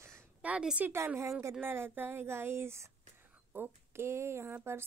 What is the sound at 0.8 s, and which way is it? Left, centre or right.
A woman's voice, right.